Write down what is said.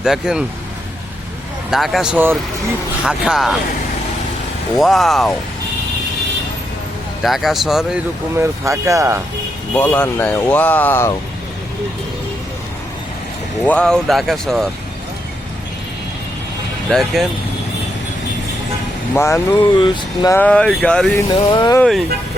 দেখেন ঢাকা শহর কি ফাঁকা, ওয়াও! ঢাকা শহর এরকমের ফাঁকা বলার নাই। ওয়াও ওয়াও, ঢাকা শহর দেখেন, মানুষ নাই, গাড়ি নাই।